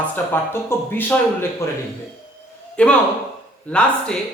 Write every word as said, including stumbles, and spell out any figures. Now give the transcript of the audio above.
পাঁচটা পার্থক্য বিষয় উল্লেখ করে লিখবে এবং লাস্টে।